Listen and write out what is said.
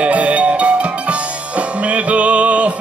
Με το